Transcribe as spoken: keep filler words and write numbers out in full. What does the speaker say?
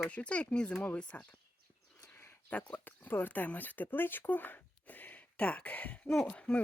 Це як мій зимовий сад. Так от, повертаємось в тепличку. Так, ну, ми.